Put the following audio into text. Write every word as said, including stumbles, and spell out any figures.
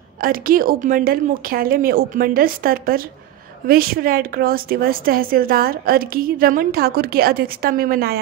अर्की उपमंडल मुख्यालय में उपमंडल स्तर पर विश्व रेड क्रॉस दिवस तहसीलदार अर्की रमन ठाकुर की अध्यक्षता में मनाया।